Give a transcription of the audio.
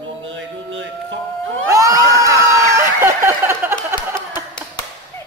ลวงเลยลวงเลยครบ